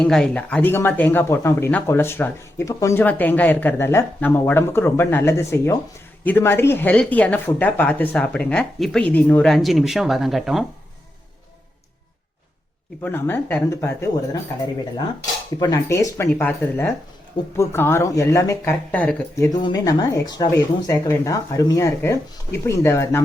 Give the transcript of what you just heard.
தேங்காய் இல்லை, அதிகமாக தேங்காய் போட்டோம் அப்படின்னா கொலஸ்ட்ரால். இப்போ கொஞ்சமாக தேங்காய் இருக்கிறதால நம்ம உடம்புக்கு ரொம்ப நல்லது செய்யும். இது மாதிரி ஹெல்த்தியான ஃபுட்டாக பார்த்து சாப்பிடுங்க. இப்போ இது இன்னொரு 5 நிமிஷம் வதங்கட்டும். இப்போ நம்ம திறந்து பார்த்து ஒரு தரம் கலரி விடலாம். இப்போ நான் டேஸ்ட் பண்ணி பார்த்ததுல உப்பு காரம் எல்லாமே கரெக்டாக இருக்குது. எதுவுமே நம்ம எக்ஸ்ட்ராவாக எதுவும் சேர்க்க வேண்டாம், அருமையாக இருக்குது. இப்போ இந்த நம்ம